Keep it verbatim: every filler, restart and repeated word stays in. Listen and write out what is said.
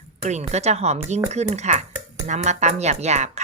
กลิ่นก็จะหอมยิ่งขึ้นค่ะนำมาตำหยาบๆ